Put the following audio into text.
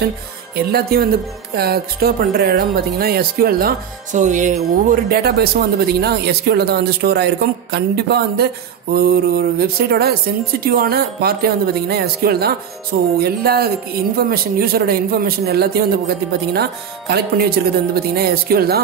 எல்லாத்தையும் வந்து ஸ்டோர் பண்ணுற இடம் பார்த்தீங்கன்னா SQL தான். ஸோ ஒவ்வொரு டேட்டா பேஸும் வந்து பார்த்தீங்கன்னா SQL தான் வந்து ஸ்டோர் ஆகிருக்கும். கண்டிப்பாக வந்து ஒரு வெப்சைட்டோட சென்சிட்டிவான பார்ட்டே வந்து பார்த்தீங்கன்னா SQL தான். ஸோ எல்லா இன்ஃபர்மேஷன், யூசரோட இன்ஃபர்மேஷன் எல்லாத்தையும் வந்து பற்றி பார்த்தீங்கன்னா கலெக்ட் பண்ணி வச்சிருக்கிறது வந்து பார்த்தீங்கன்னா SQL தான்.